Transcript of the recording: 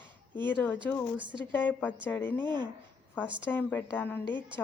ఈరోజు ఉసిరికాయ పచ్చడిని ఫస్ట్ టైం పెట్టానండి.